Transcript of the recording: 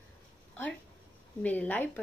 और मेरे लाइव पर।